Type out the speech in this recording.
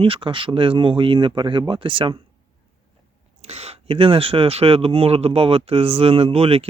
Ніжка, що дає змогу їй не перегибатися. Єдине, що я можу додати з недоліків.